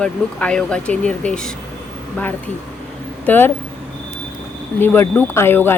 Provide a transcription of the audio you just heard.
निवडणूक आयोगाचे निर्देश. भारती. तर निवडणूक आयोगाला.